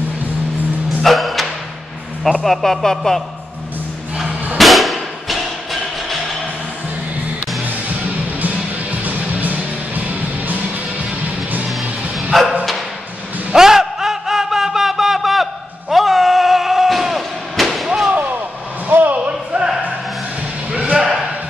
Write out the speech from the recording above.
Up, up, up, up, up. Up, up, up, up, up, up, up. Oh! Oh! Oh, what is that? What is that?